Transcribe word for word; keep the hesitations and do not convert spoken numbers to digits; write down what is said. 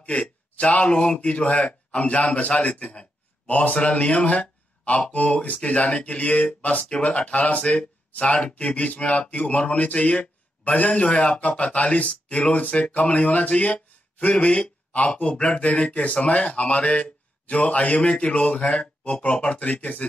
के चार लोगों की जो है हम जान बचा लेते हैं। बहुत सरल नियम है। आपको इसके जाने के लिए बस केवल अठारह से साठ के बीच में आपकी उम्र होनी चाहिए। वजन जो है आपका पैंतालीस किलो से कम नहीं होना चाहिए। फिर भी आपको ब्लड देने के समय हमारे जो I M A के लोग हैं वो प्रॉपर तरीके से।